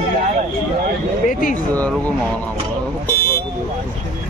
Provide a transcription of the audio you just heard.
35,000 रुपये मांगना।